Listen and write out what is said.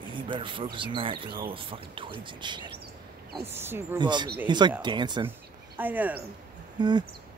You better focus on that because all the fucking twigs and shit. I super love the baby. He's like dancing. I know.